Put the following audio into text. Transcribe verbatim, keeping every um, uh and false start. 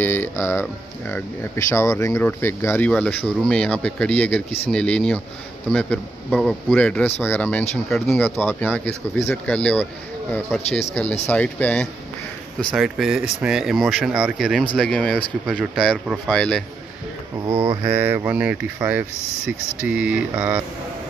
Peshawar ring road पे एक गाड़ी वाला शोरूम है, यहाँ पे खड़ी है। अगर किसी ने लेनी हो तो मैं फिर पूरा एड्रेस वगैरह मेंशन कर दूँगा, तो आप यहाँ के इसको विज़िट कर लें और परचेज़ कर लें। साइड पे आएँ तो साइड पे इसमें इमोशन are के रिम्स लगे हुए हैं। उसके ऊपर जो टायर प्रोफाइल है वो है one eighty five sixty.